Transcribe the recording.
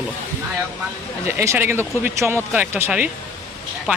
এই যে এই শাড়ি কিন্তু খুবই চমৎকার একটা শাড়ি।